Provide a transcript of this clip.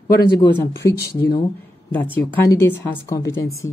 Why don't you go out and preach, you know, that your candidate has competency?